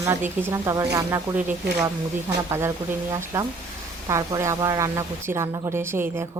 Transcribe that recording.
দেখিয়েছিলাম, তারপর রান্না করে রেখে বা মুদিখানা বাজার করে নিয়ে আসলাম। তারপরে আবার রান্না করছি রান্নাঘরে এসে এই দেখো।